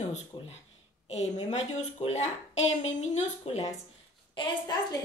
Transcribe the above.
Minúscula, M mayúscula, M minúsculas. Estas